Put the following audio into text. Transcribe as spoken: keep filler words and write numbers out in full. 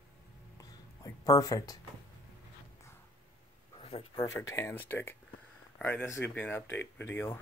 Like, perfect. Perfect, perfect hand stick. Alright, this is gonna be an update video.